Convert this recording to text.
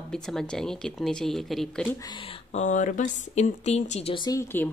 भी समझ जाएंगे कितने चाहिए करीब करीब। और बस इन तीन चीज़ों से ही गेम।